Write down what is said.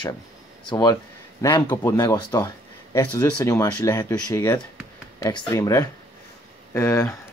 Szóval nem kapod meg ezt az összenyomási lehetőséget extrémre.